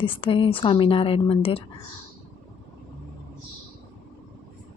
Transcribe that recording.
दिसतंय स्वामीनारायण मंदिर.